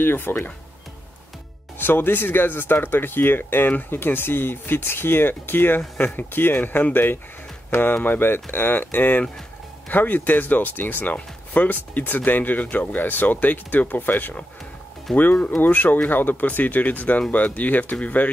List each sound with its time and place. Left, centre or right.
0.0 s speech: left
1.8 s speech: left
15.1 s speech: centre
15.5 s speech: left